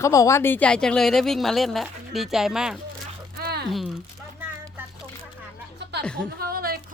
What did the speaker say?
เขาบอกว่าดีใจจังเลยได้วิ่งมาเล่นแล้ว ดีใจมาก อ่า อืม รอบหน้าตัดทรงทหารละ เขาตัดผมเขาก็เลย